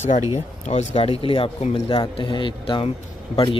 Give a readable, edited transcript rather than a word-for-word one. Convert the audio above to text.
गाड़ी है और इस गाड़ी के लिए आपको मिल जाते हैं एकदम बढ़िया।